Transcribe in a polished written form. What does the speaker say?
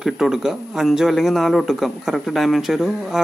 ഇട്ട് കൊടുക്കുക. 5 അല്ലെങ്കിൽ 4 ഇട്ടുക്കാം. കറക്റ്റ് ഡയമെൻഷൻ ഒരു ആ